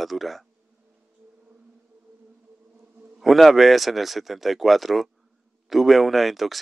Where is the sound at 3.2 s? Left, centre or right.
Centre.